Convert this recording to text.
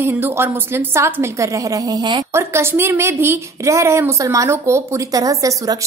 हिंदू और मुस्लिम साथ मिलकर रह रहे हैं और कश्मीर में भी रह रहे मुसलमानों को पूरी तरह से सुरक्षा।